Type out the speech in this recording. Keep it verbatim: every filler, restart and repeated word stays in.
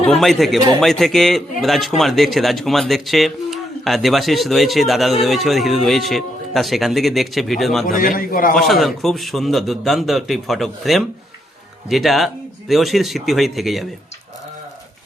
বোম্বাই থেকে বোম্বাই থেকে রাজকুমার দেখছে, রাজকুমার দেখছে, আর দেবাশিস রয়েছে, দাদা রয়েছে, হিরু রয়েছে, তা সেখান থেকে দেখছে ভিডিওর মাধ্যমে। অসাধারণ, খুব সুন্দর, দুর্দান্ত একটি ফটো ফ্রেম, যেটা প্রেয়সীর স্মৃতি হয়ে থেকে যাবে।